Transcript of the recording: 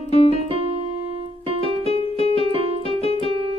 (no speech)